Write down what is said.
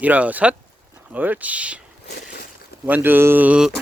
일어섰. 옳지. 완두.